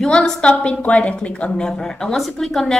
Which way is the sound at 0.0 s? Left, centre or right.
Centre.